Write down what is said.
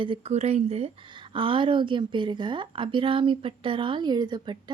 குறைந்து ஆரோக்கியம் பெருக அபிராமி பட்டரால் எழுதப்பட்ட.